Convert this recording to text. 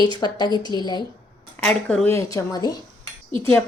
तेजपत्ता घेतलेला आहे, ॲड करूया ह्याच्यामध्ये. इथे.